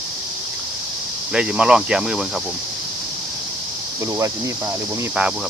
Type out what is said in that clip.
เลยสิมาลองแก้มือเบิ่งครับผม บ่รู้ว่าสิมีปลาหรือบ่มีปลาบ่ครับ